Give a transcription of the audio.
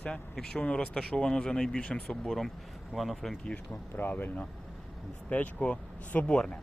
Якщо воно розташовано за найбільшим собором Івано-Франківську? Правильно, містечко Соборне.